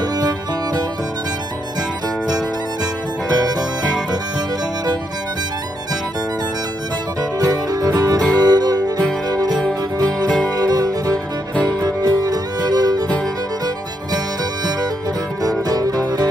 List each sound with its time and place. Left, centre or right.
7.3 s music: right
10.6 s music: right
15.7 s music: right